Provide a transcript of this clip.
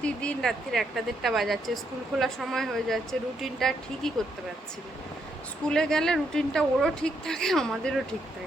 প্রতিদিন রাত্রির 1টা 1:30 বাজাচ্ছে, স্কুল খোলার সময় হয়ে যাচ্ছে, রুটিনটা ঠিকই করতে পারছি না। স্কুলে গেলে রুটিনটা ওরও ঠিক থাকে, আমাদেরও ঠিক থাকে।